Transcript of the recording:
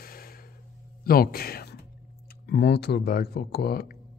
Donc, mon toolbag, pourquoi?